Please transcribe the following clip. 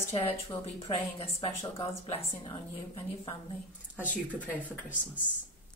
Church will be praying a special God's blessing on you and your family as you prepare for Christmas.